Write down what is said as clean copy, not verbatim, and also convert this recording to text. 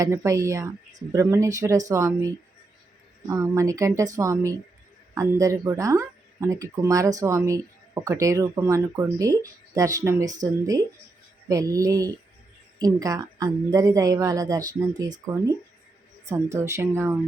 గణపయ్య, సుబ్రహ్మణ్యేశ్వర స్వామి, మణికంఠ స్వామి అందరు కూడా మనకి కుమారస్వామి ఒకటే రూపం అనుకోండి దర్శనమిస్తుంది. వెళ్ళి ఇంకా అందరి దైవాల దర్శనం తీసుకొని సంతోషంగా.